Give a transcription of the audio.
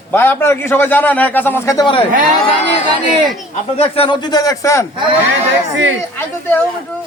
ভাই, আপনারা কি সবাই জানেন হ্যাঁ কাঁচা মাছ খেতে পারে? হ্যাঁ, জানি জানি। আপনি দেখছেন, অতীতে দেখছেন? হ্যাঁ, দেখছি।